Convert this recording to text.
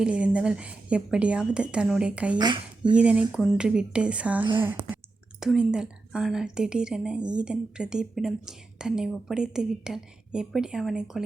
இருந்தவள் எப்படியாவது தன்னுடைய கையால் ஈதனை கொன்று விட்டு சாக துணிந்தாள். ஆனால் திடீரென ஈதன் பிரதீப்பிடம் தன்னை ஒப்படைத்து விட்டால் எப்படி அவனை கொலை.